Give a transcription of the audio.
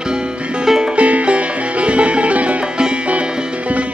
(no speech)